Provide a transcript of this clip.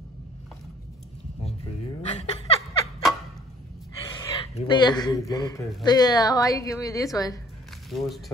One for you. You want me to be the guinea pig, huh? Yeah, why you give me this one? You always tell.